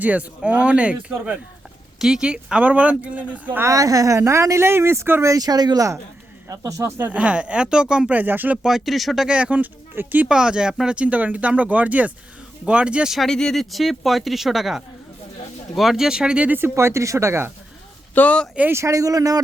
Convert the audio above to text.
অনেক। মিস করবেন। কি কি আবার বলেন? কিনলে মিস করবেন। হ্যাঁ, না নিলেই মিস করবে এই শাড়িগুলা। এত সস্তায় দিলাম। হ্যাঁ, এত কম প্রাইসে। আসলে 3500 টাকায় এখন কি পাওয়া যায় আপনারা চিন্তা করেন, কিন্তু আমরা গর্জিয়াস গর্জিয়াস শাড়ি দিয়ে দিচ্ছি 3500 টাকা। গর্জিয়াস শাড়ি দিয়ে দিচ্ছি 3500 টাকা। তো এই শাড়িগুলো নেওয়ার।